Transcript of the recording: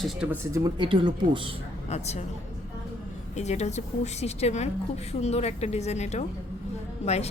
System আছে, যেমন এটা হলো পুশ। আচ্ছা, এই যেটা হচ্ছে পুশ সিস্টেমের, খুব সুন্দর একটা ডিজাইন এটাও 22।